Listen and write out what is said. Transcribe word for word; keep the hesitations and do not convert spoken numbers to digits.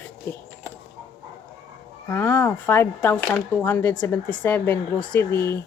Ah, five thousand two hundred seventy-seven grocery.